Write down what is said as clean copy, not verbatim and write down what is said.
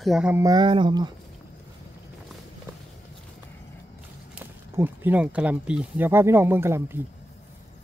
เขือหำม้าเนาะครับเนาะ พู้นพี่น้องกะหล่ำปี เดี๋ยวพาพี่น้องเบิ่งกะหล่ำปี